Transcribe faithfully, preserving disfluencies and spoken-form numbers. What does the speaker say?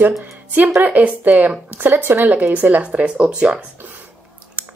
Siempre este, seleccionen la que dice las tres opciones.